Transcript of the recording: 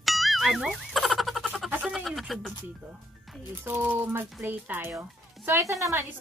Ano? Asan na yung YouTube dito? Okay, so, mag-play tayo. So, ito naman is